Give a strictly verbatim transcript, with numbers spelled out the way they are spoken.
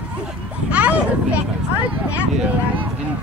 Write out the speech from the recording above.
I was back, I was that Yeah. Any.